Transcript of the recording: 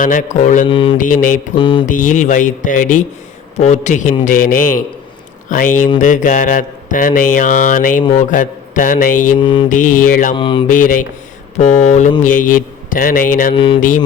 கொழுந்தினைப் புந்தியில் வைத்தடி போற்றுகின்றேனே. ஐந்து கரத்தனை ஆனை முகத்தனை இந்தி இளம்பிறை போலும் எயிற்றனை நந்தி.